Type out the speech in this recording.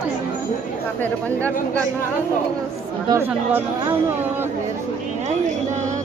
तपाईँहरू पनि दर्शन गर्न आउनुहोस्। दर्शन गर्नु आउनुहोस्।